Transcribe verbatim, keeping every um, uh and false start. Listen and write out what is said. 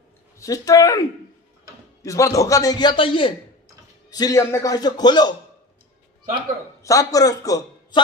System इस बार धोखा दे गया था ये, इसीलिए हमने कहा इसे खोलो, साफ करो, साफ करो इसको।